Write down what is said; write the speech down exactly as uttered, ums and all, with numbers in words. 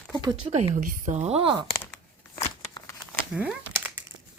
포포쭈가 여기 있어. 응?